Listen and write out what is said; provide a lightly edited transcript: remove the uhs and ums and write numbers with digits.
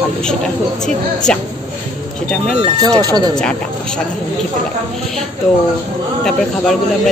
ভালো, সেটা হচ্ছে চা। সেটা আমরা লাস্টে খাবো। চাটা অসাধারণ খেতে লাগে। তো তারপর খাবারগুলো আমরা।